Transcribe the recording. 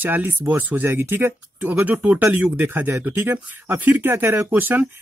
40 वर्ष हो जाएगी, ठीक है। तो अगर जो टोटल युग देखा जाए तो, ठीक है। अब फिर क्या कह रहा है क्वेश्चन?